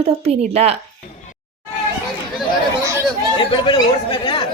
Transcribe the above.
ತಪ್ಪೇನಿಲ್ಲ.